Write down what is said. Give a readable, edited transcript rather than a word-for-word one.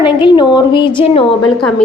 ആണെങ്കിൽ Norwegian Nobel.